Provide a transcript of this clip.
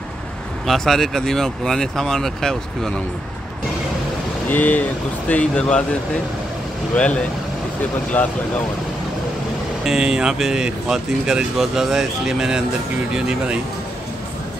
आसार कदीमा पुराने सामान रखा है, उसकी बनाऊंगा। ये घुसते ही दरवाजे से वेल है, इसके ऊपर ग्लास लगा हुआ है। यहाँ पे ख़वातीन का रश बहुत ज़्यादा है, इसलिए मैंने अंदर की वीडियो नहीं बनाई।